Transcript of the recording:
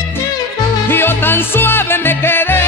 Yo tan suave me quedé.